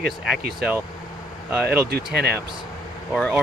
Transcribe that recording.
It's Accucell. It'll do 10 amps or